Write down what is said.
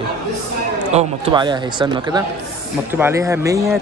مكتوب عليها، هيستنوا كده، مكتوب عليها.